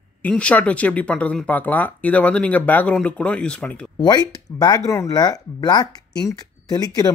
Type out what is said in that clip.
InShot வச்சு எப்படி பண்ணுறதுன்னு பார்க்கலாம். இதை வந்து நீங்கள் பேக்ரவுண்டுக்கு கூட யூஸ் பண்ணிக்கலாம். ஒயிட் பேக்ரவுண்டில் பிளாக் இங்க் தெளிக்கிற.